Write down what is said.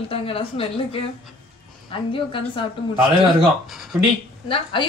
சொல்லிட்டாங்கடா ஸ்மெல்லுக்கு. அங்கேயே உட்காந்து சாப்பிட்டு முடிச்சு. தலைவன் இருக்கான் குட்டி. ஐயோ.